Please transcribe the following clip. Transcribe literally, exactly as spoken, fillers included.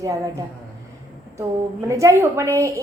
জায়গাটা। তো মানে যাই হোক, মানে।